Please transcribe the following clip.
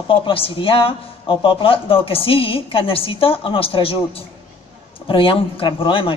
Poble sirià, el poble del que sigui, que necessita el nostre ajut. Però hi ha un gran problema.